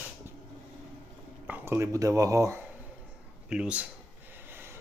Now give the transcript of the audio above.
Коли буде вага плюс.